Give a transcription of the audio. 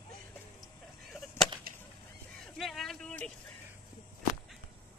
मेरा टूट।